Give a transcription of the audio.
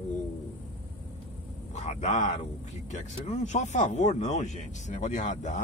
O radar, o que quer que seja. Eu não sou a favor, não, gente. Esse negócio de radar.